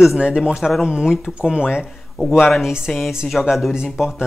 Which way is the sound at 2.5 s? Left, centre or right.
Centre.